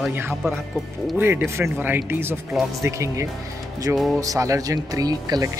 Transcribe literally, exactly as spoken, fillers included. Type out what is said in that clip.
यहाँ पर आपको पूरे different varieties of clocks दिखेंगे जो सालारजंग थ्री कलेक्शन।